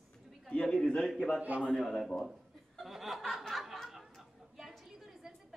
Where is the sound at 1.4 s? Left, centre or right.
Right.